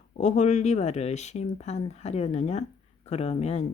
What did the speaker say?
오홀리바를 심판하려느냐? 그러면